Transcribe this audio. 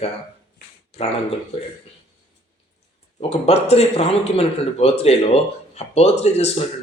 ప్రాణం కోల్పోయాడు. ఒక బర్త్డే, ప్రాముఖ్యమైనటువంటి బర్త్డేలో ఆ బర్త్డే చేసుకున్నటువంటి.